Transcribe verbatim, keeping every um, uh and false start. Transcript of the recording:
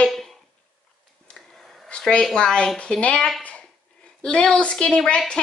Straight line, connect. Little skinny rectangle.